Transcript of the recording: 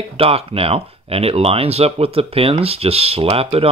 Dock now, and it lines up with the pins. Just slap it